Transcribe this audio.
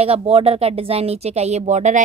Border का design, नीचे का ये बॉर्डर।